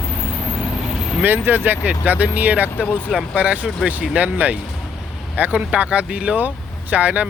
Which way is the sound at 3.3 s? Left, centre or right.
Right.